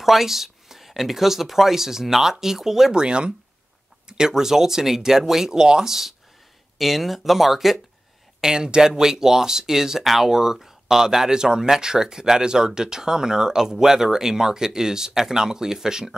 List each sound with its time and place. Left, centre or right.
0.0 s speech: centre
2.9 s speech: right
4.1 s speech: centre
6.8 s speech: centre
8.4 s speech: centre